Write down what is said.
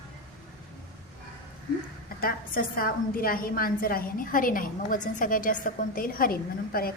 आता ससा, उंदीर आहे, मांजर आहे आणि हरिण आहे. मग वजन सगळ्यात जास्त कोणतं येईल? हरिण. म्हणून पर्याय.